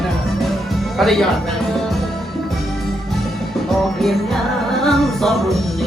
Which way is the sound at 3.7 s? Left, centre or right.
Centre.